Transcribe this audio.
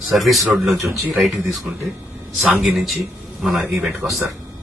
Service road నుంచి వచ్చి right కి తీసుకుంటే సాంగి నుంచి మన ఈవెంట్కి వస్తారు.